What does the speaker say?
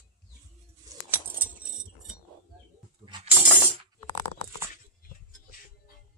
(no speech)